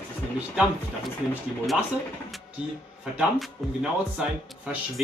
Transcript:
Das ist nämlich Dampf. Das ist nämlich die Molasse, die verdampft, um genauer zu sein, verschwindet.